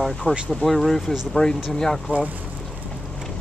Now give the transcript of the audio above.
Of course, the blue roof is the Bradenton Yacht Club.